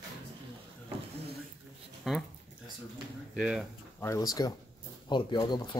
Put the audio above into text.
Huh? That's the room, right? Yeah. All right, let's go. Hold up, y'all go before.